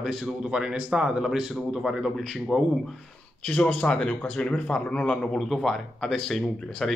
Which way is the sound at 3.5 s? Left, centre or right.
Left.